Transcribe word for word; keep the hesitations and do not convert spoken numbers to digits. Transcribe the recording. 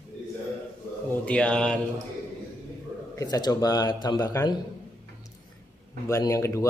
Kemudian kita coba tambahkan beban yang kedua.